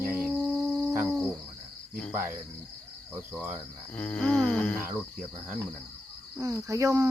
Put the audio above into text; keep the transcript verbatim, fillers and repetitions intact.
ใหญ่ ทางโค้งอะนะมีป้ายอันสสนั่นล่ะ อืม หันหน้ารถเสียบอาหารมื้อนั้น อืมขยม